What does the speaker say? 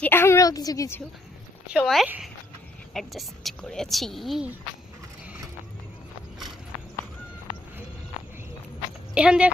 আমরাও কিছু কিছু সময় অ্যাডজাস্ট করেছি। এখান থেকে।